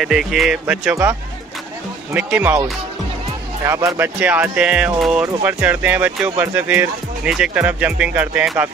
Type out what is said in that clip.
देखिए बच्चों का मिक्की माउस, यहाँ पर बच्चे आते हैं और ऊपर चढ़ते हैं बच्चे, ऊपर से फिर नीचे की तरफ जंपिंग करते हैं। काफ़ी।